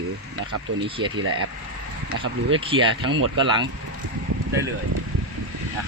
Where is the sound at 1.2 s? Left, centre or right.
Right.